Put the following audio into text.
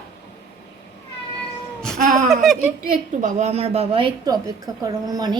একটু একটু বাবা, আমার বাবা একটু অপেক্ষা করো, আমার মানে।